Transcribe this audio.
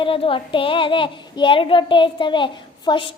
ಇರೋದು ಹೊಟ್ಟೆ, ಅದೇ ಎರಡು ಹೊಟ್ಟೆ ಇರ್ತವೆ. ಫಸ್ಟ್.